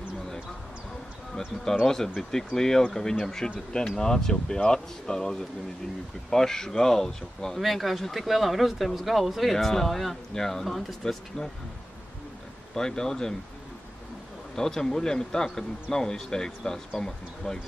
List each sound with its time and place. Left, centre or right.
1.3 s speech: centre
7.6 s speech: centre
12.7 s speech: centre
14.5 s speech: centre